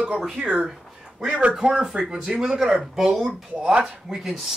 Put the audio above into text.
Look over here, we have our corner frequency. We look at our Bode plot. We can